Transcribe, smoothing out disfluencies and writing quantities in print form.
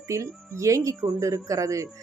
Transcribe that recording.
இயங்கிக் கொண்டிருக்கிறது.